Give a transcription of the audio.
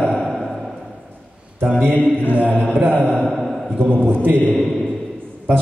También en la alambrada y como puestero.